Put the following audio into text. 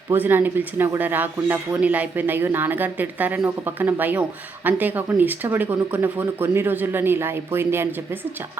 భోజనాన్ని పిలిచినా కూడా రాకుండా ఫోన్ ఇలా అయిపోయింది, అయ్యో నాన్నగారు తిడతారని ఒక పక్కన భయం, అంతేకాకుండా ఇష్టపడి కొనుక్కున్న ఫోన్ కొన్ని రోజుల్లోనే ఇలా అయిపోయింది అని చెప్పేసి చాలా.